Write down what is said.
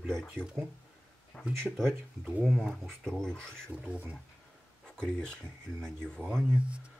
Библиотеку и читать дома, устроившись удобно в кресле или на диване.